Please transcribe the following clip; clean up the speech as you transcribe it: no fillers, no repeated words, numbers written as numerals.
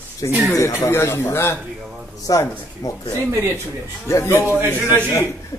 Sì, mi riesce piacere, eh? Sai, mo Sì, mi riesce piacere. Dopo è giù.